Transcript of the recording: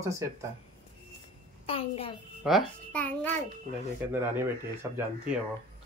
सा सेब था? टेंगल। हाँ? टेंगल। देखिए कितने रानी बैठी है, सब जानती है वो।